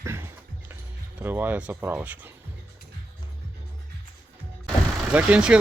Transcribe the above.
Триває заправочка. Закінчили.